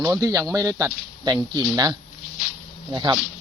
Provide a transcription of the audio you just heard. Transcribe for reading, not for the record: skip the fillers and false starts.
โน้นที่ยังไม่ได้ตัดแต่งกิ่ง นะครับ